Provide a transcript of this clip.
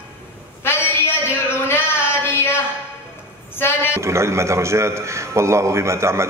فليدع ناديه. أوتوا العلم درجات والله بما تعملون.